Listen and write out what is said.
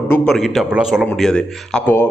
Duper hit அப்படிலாம் சொல்ல முடியாது. அப்போது